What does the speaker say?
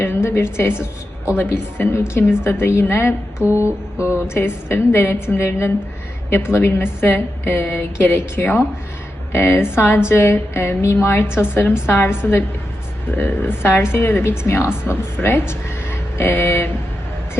Bir tesis olabilsin. Ülkemizde de yine bu tesislerin denetimlerinin yapılabilmesi gerekiyor. Sadece mimari tasarım servisiyle de bitmiyor aslında bu süreç.